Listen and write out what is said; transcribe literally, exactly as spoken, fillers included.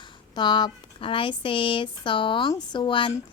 ตอบอะไรเศษสองส่วน